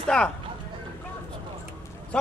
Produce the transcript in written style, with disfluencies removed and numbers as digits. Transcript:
Star.